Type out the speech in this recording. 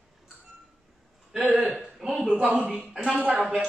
Ee, mo mu gbèrú kɔ mo di, ɛna mo kɔ adɔpɛ.